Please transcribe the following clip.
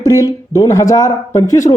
April 2025.